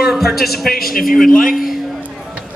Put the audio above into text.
Participation if you would like.